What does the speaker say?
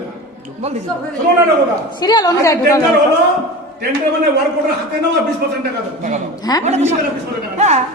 শোনো না কথা। সিরিয়াল অনুযায়ী টেন্ডার হলো, টেন্ডার মানে ওয়ার্ক অর্ডার হাতে নেওয়া, 20% টাকা দাও। হ্যাঁ। 20 টাকা, 20% টাকা। হ্যাঁ।